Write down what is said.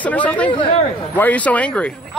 Or something? Why are you so angry?